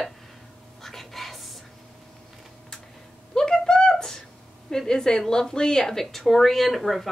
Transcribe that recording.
Look at this. Look at that! It is a lovely Victorian